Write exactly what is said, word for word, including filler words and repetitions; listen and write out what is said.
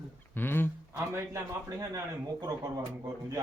હમ. આમાં એટલામાં આપણે છે ને આને મોકરો કરવાનું કરવું. જો.